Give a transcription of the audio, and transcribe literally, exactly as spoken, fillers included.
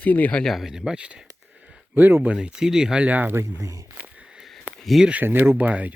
Цілі галявини, бачите? Вирубані цілі галявини. Гірше не рубають.